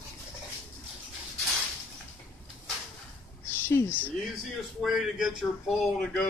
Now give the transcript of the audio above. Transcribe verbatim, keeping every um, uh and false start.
Jeez. The easiest way to get your pole to go.